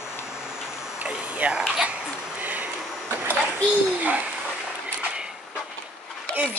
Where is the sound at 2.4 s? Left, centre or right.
Right.